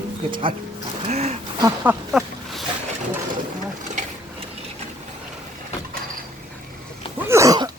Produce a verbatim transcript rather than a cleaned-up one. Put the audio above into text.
잘.